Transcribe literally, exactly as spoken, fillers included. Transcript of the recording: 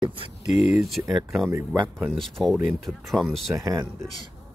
If these economic weapons fall into Trump's hands.